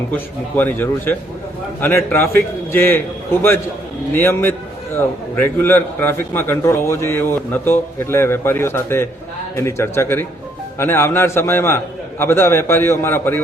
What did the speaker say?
અંકુશ મૂકવાની જરૂર છે અને ટ્રાફિક જે ખૂબ જ નિયમિત રેગ્યુલર ટ્રાફિકમાં કંટ્રોલ હોવો જોઈએ એવો નહોતો, એટલે વેપારીઓ સાથે એની ચર્ચા કરી અને આવનાર સમયમાં આ બધા વેપારીઓ અમારા પરિવાર.